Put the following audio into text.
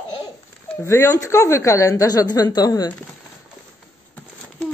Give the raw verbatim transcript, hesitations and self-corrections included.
Wyjątkowy kalendarz adwentowy.